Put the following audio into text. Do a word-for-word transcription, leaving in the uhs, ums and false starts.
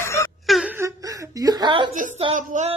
You have to stop laughing.